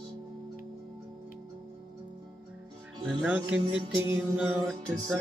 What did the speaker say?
And I can you think of.